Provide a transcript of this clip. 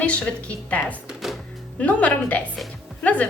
Швидкий тест номером 10. Називається.